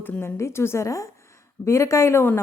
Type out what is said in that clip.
అవుతుందండి. చూసారా, బీరకాయలో ఉన్న